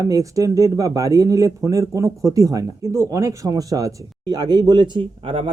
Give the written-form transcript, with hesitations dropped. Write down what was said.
Extended বা বাড়িয়ে নিলে ফোনের কোনো ক্ষতি হয় না, কিন্তু অনেক সমস্যা আছে, আগেই বলেছি। আর আমার।